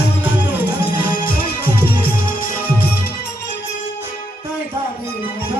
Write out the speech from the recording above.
काय दादी.